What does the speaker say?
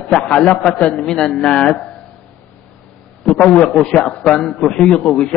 حلقة من الناس تطوق شخصا، تحيط.